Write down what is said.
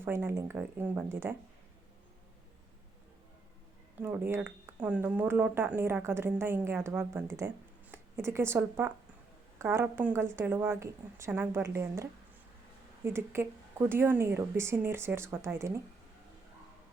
Final ಹಿಂಗೆ ಬಂದಿದೆ ನೋಡಿ. ಒಂದು 3 ಲೋಟ ನೀರು ಹಾಕೋದ್ರಿಂದ ಹಿಂಗೆ ಹದವಾಗಿ ಬಂದಿದೆ. ಇದಕ್ಕೆ ಸ್ವಲ್ಪ ಖಾರ ಪೊಂಗಲ್ ತೆಳುವಾಗಿ ಚೆನ್ನಾಗಿ ಬರಲಿ ಅಂದರೆ ಇದಕ್ಕೆ ಕುದಿಯೋ ನೀರು, ಬಿಸಿ ನೀರು ಸೇರಿಸ್ಕೊತಾ ಇದ್ದೀನಿ.